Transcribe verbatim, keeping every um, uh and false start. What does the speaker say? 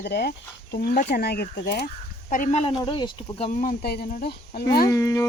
ತುಂಬ ಚೆನ್ನಾಗಿರ್ತದೆ. ಪರಿಮಳ ನೋಡು, ಎಷ್ಟು ಗಮ್ ಅಂತ ಇದೆ ನೋಡು, ಅಲ್ವಾ?